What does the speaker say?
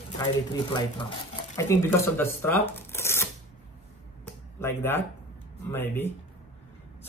Kyrie 3 Flytrap. I think because of the strap, like that, maybe.